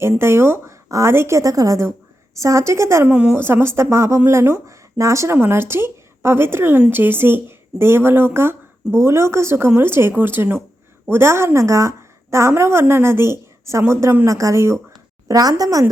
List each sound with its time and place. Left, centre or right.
0.0 s a woman's voice: right
3.1 s a woman's voice: centre
3.3 s a woman's voice: right
15.3 s a woman's voice: right